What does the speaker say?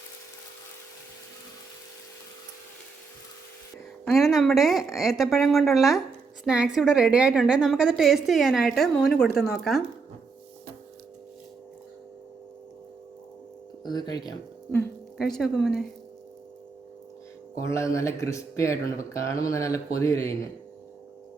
അങ്ങനെ നമ്മുടെ ഏത്തപ്പഴം കൊണ്ടുള്ള സ്നാക്സ് ഇവിടെ റെഡി ആയിട്ടുണ്ട്. നമുക്കത് ടേസ്റ്റ് ചെയ്യാനായിട്ട് മോന് കൊടുത്ത് നോക്കാം. അത് കഴിക്കാം. കഴിച്ചു നോക്കും മോനെ. കൊള്ളാം, നല്ല ക്രിസ്പി ആയിട്ടുണ്ട്. അപ്പോൾ കാണുമ്പോൾ തന്നെ നല്ല കൊതി വരും ഇതിന്.